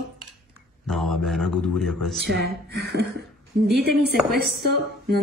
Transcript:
No, vabbè, è una goduria questa. Cioè, ditemi se questo non